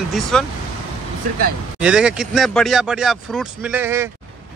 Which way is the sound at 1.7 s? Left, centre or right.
Centre.